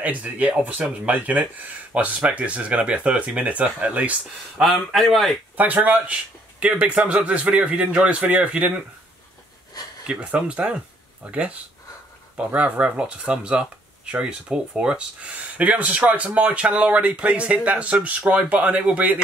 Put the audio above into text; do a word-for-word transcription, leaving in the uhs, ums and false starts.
Edited it yet, obviously I'm just making it. I suspect this is gonna be a thirty minuter at least. Um, anyway, thanks very much. Give a big thumbs up to this video if you did enjoy this video. If you didn't, give it a thumbs down, I guess. But I'd rather have lots of thumbs up. Show your support for us. If you haven't subscribed to my channel already, please hit that subscribe button. It will be at the